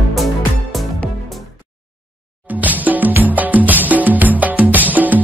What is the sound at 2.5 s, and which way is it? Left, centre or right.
Music, right.